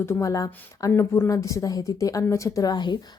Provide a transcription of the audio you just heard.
तुम्हाला अन्नपूर्णा दिसत आहे, तिथे अन्नछत्र आहे.